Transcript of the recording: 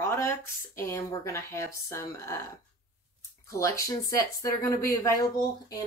Products, and we're going to have some collection sets that are going to be available. And